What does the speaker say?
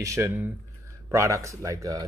Products like